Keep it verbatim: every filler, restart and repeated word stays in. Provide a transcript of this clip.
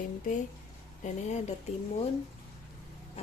Tempe, dan ini ada timun.